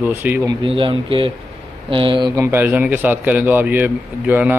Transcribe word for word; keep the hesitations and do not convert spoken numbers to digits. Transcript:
दूसरी कंपनीज हैं उनके कंपैरिजन के साथ करें तो आप ये जो है ना।